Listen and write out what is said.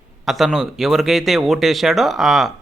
అతను ఎవరికైతే ఓటేశాడో ఆ